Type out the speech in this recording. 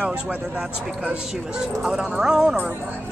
Knows whether that's because she was out on her own or